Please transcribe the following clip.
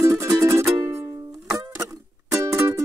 (no speech)